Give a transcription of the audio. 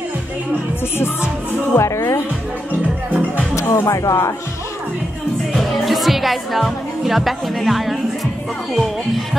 Is this a sweater? Oh my gosh. Just so you guys know, you know, Bethany and I are cool.